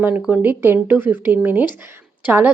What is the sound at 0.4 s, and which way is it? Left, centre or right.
Speech, right.